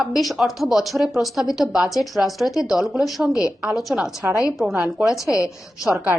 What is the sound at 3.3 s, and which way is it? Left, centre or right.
Speech, left.